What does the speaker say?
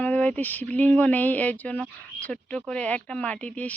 আমাদের বাড়িতে শিবলিঙ্গ নেই, এর জন্য ছোট্ট করে একটা মাটি দিয়ে।